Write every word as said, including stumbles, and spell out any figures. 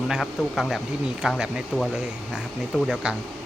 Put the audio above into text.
นะครับ ตู้กลางแหลมที่มีกลางแหลมในตัวเลยนะครับ ในตู้เดียวกัน